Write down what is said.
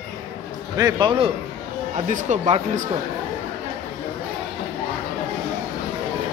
రే పౌలు, అది తీసుకో, బాటిల్ తీసుకో.